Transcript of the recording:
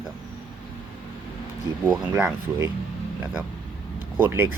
ครับ กีบบัวข้างล่างสวยนะครับ โคตรเลข